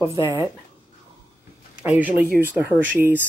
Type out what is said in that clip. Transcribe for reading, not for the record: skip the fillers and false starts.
Of that. I usually use the Hershey's.